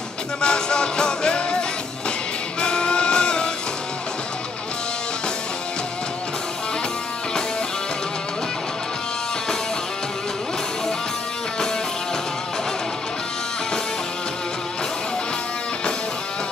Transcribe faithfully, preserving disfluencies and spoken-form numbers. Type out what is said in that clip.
The master coming. Boots.